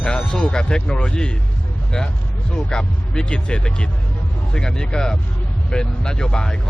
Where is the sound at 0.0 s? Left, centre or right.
Centre.